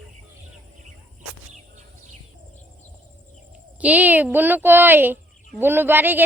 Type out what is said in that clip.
কি বুনু কই? বুনু বাড়ি।